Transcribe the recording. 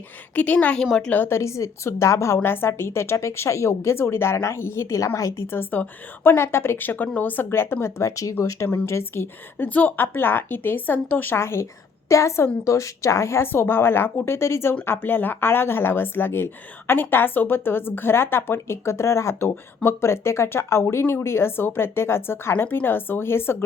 किती नाही म्हटलं तरी सुद्धा भावनासाठी त्याच्यापेक्षा योग्य जोडीदार नाही हे तिला माहितीच असतं. पण आता प्रेक्षकांनो, सगळ्यात महत्त्वाची गोष्ट म्हणजेच की जो आपला इथे संतोष आहे त्या संतोषच्या ह्या स्वभावाला कुठेतरी जाऊन आपल्याला आळा घालावाच लागेल. आणि त्यासोबतच घरात आपण एकत्र राहतो, मग प्रत्येकाच्या आवडीनिवडी असो, प्रत्येकाचं खाणंपिणं असो, हे सगळं.